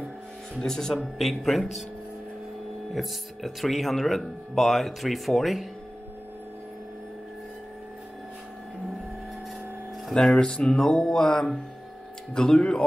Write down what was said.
So this is a big print. It's 300 by 340. There is no glue.